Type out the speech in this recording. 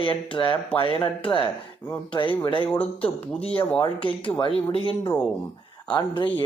பயனற்றவற்றை விடை கொடுத்து புதிய வாழ்க்கைக்கு வழி விடுகின்றோம். அன்று.